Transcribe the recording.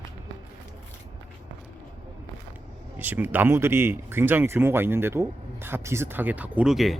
지금 나무들이 굉장히 규모가 있는데도 다 비슷하게 다 고르게.